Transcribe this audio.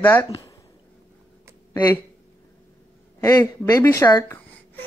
That? Hey. Hey, baby shark.